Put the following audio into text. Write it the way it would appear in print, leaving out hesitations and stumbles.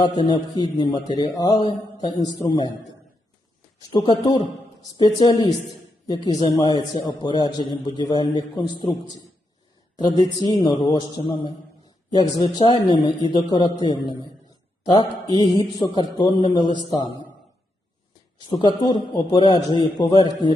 Необхідні матеріали та інструменти. Штукатур – спеціаліст, який займається опорядженням будівельних конструкцій, традиційно розчинами, як звичайними і декоративними, так і гіпсокартонними листами. Штукатур опоряджує поверхні.